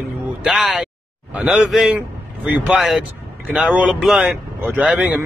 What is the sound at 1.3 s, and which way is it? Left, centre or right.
Speech, centre.